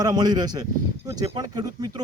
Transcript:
મળી રહેશે. તો જે પણ ખેડૂત મિત્રો.